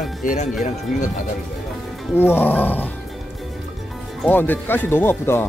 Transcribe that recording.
얘랑 얘랑 종류가 다 다른 거예요. 우와. 근데 가시 너무 아프다.